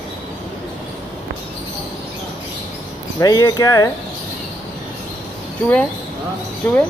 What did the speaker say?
भाई ये क्या है? चूहे? चूहे?